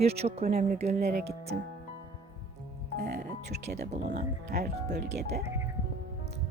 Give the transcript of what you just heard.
Birçok önemli göllere gittim. Türkiye'de bulunan her bölgede.